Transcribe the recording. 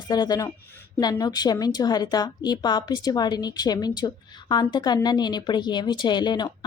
దశరథను. నన్ను క్షమించు హరిత, ఈ పాపిష్టి వాడిని క్షమించు. అంతకన్నా నేను ఇప్పుడు ఏమీ చేయలేను.